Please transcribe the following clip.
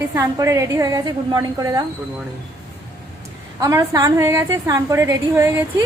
স্নান করে রেডি হয়ে গেছে, গুড মর্নিং করে দাও। Good morning. আমারও স্নান হয়ে গেছে, স্নান করে রেডি হয়ে গেছি।